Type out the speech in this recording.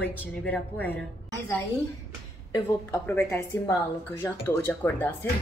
Noite no Ibirapuera. Mas aí eu vou aproveitar esse malo que eu já tô de acordar cedo.